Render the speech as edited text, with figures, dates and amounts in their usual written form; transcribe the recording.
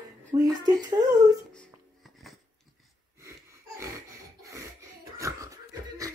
Where's the toes?